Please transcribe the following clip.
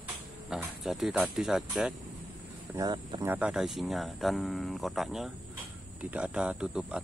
Nah, jadi tadi saya cek, ternyata ada isinya dan kotaknya tidak ada tutup.